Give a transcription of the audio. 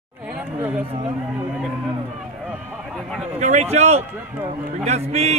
Go, Rachel! Bring that speed!